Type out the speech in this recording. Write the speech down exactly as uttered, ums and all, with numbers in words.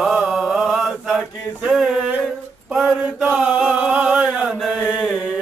सा किसे परताया नहीं।